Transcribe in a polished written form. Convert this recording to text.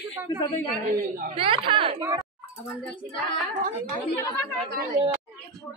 दे था।